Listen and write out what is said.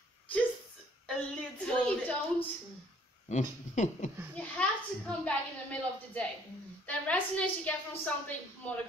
Just a little. No, you don't. You have to come back in the middle of the day. That resonance you get from something.